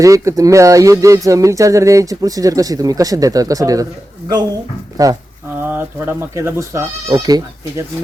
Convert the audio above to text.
म्हणजे एक हे द्यायचं, मिल्क चार्जर द्यायची प्रोसिजर कशी, तुम्ही कसं देता, कसं देता? गहू, थोडा मक्याचा भुसा, त्याच्यात.